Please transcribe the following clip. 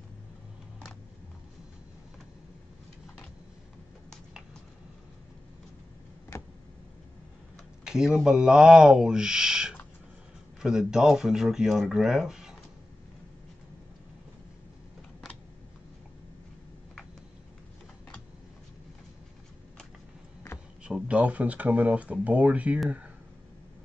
Kalen Ballage for the Dolphins rookie autograph. So Dolphins coming off the board here.